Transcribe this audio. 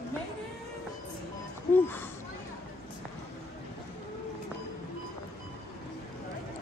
Made it. Whew.